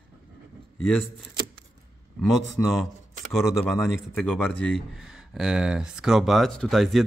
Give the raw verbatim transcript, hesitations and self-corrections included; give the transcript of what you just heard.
Jest mocno skorodowana, nie chcę tego bardziej e, skrobać. Tutaj z jednej